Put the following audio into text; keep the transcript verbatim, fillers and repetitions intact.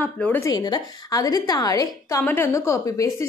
Upload ചെയ്യുന്നത്. അതിന് താഴെ കമൻറ്റ് ഒന്ന് കോപ്പി പേസ്റ്റ്.